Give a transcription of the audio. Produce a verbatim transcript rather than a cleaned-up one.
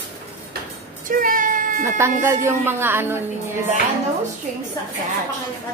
Charan! Natanggal yung mga ano niya. Diba? No strings attached.